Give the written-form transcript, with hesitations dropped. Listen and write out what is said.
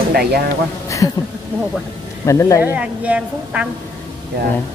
Đầy da quá. Mình đến đây An Giang, Phú Tân. Dạ.